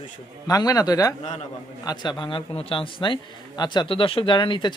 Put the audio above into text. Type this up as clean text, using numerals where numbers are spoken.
ভাঙবে না তো এটা? না না, ভাঙবে না। আচ্ছা, ভাঙার কোনো চান্স নাই। আচ্ছা, তো দর্শক যারা নিতে